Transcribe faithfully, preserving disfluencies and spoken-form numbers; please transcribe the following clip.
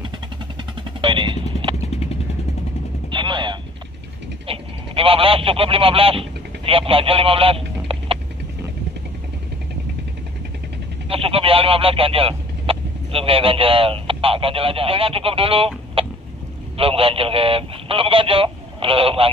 Ini lima ya? lima belas cukup lima belas. Siap ganjel lima belas. Cukup ya lima belas ganjel. Belum kayak ganjel. Pak, ganjel aja. Ganjelnya cukup dulu. Belum ganjel kayak. Belum ganjel. Belum.